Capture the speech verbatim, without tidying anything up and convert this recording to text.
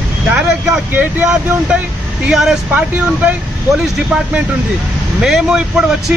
డైరెక్ట్గా కేటీఆర్ది ఉంటాయి, TRS party ఉంటాయి, పోలీస్ డిపార్ట్మెంట్ ఉంది. మేము ఇప్పుడు వచ్చి.